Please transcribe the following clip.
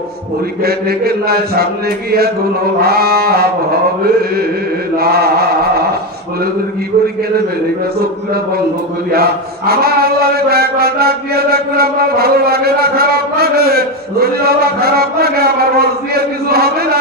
পরীক্ষায় টেকেন নাই, সামনে গিয়ে কোনো লাভ হবে না। বলে হুজুর কি পরীক্ষা নেবেন? এবার চোখগুলা বন্ধ করিয়া আমার আল্লাহরে কয়েকবার ডাক দিয়ে দেখবেন আপনার ভালো লাগে না খারাপ লাগে। যদি বাবা খারাপ লাগে, আমার ওয়াজ দিয়ে কিছু হবে না।